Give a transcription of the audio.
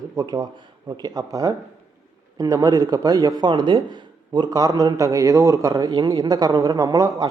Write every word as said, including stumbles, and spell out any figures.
ஓகேவா? ஓகே. அப்போ இந்த மாதிரி இருக்கப்ப எஃப் ஆனது ஒரு கார்னருன்ட்டாங்க. ஏதோ ஒரு கார்னர், எங் எந்த கார்னர் வர நம்மளாம்.